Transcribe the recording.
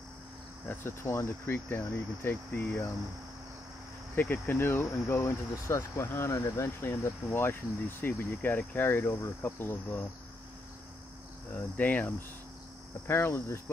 That's the Towanda Creek down here. You can take a canoe and go into the Susquehanna and eventually end up in Washington, D.C., but you got to carry it over a couple of dams. Apparently, there's